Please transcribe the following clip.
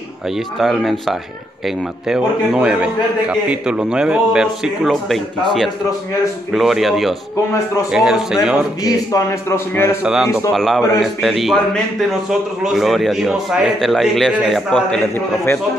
Allí está el mensaje en Mateo 9, capítulo 9, versículo 27. Gloria a Dios. Con nuestros Es el Señor que visto a nuestro Señor nos está dando palabra en este día. Nosotros Gloria a Dios. Esta es la iglesia de apóstoles y profetas.